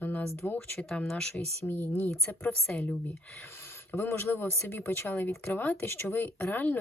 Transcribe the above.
Нас двох чи там нашої сім'ї. Ні, це про все, любі. Ви, можливо, в собі почали відкривати, що ви реально.